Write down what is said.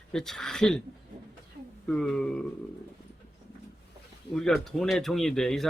제일 우리가 돈의 종이 돼. 이.